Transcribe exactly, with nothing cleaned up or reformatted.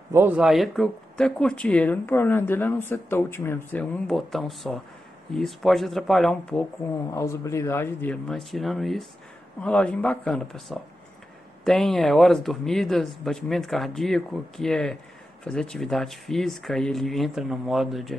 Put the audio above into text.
Vou usar ele porque eu até curti ele. O único problema dele é não ser touch mesmo, ser um botão só. E isso pode atrapalhar um pouco a usabilidade dele. Mas tirando isso, um reloginho bacana, pessoal. Tem é, horas dormidas, batimento cardíaco, que é fazer atividade física, e ele entra no modo de